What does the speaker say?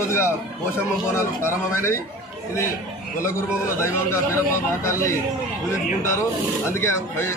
రోజుగా పోషమ్మ బోనాలు ప్రారంభమైనాయి. ఇది గొల్ల కుటుంబంలో దైవంగా బీరప్ప మహాకాళిని పూజించుకుంటారు. అందుకే.